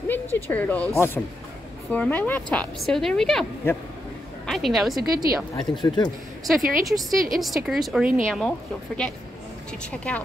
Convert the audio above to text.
Ninja Turtles. Awesome. For my laptop. So there we go. Yep. I think that was a good deal. I think so too. So if you're interested in stickers or enamel, don't forget to check out.